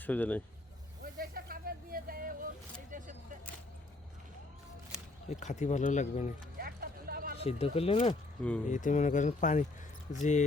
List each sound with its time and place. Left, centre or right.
0.0 s speech: centre
1.2 s music: right
2.9 s vehicle: right
5.4 s speech: left
6.6 s vehicle: right
7.3 s speech: left